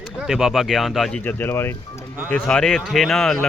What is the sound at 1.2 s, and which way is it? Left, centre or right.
Speech, left.